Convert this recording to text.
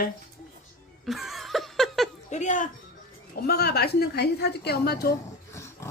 요리야, 엄마가 맛있는 간식 사줄게. 엄마 줘.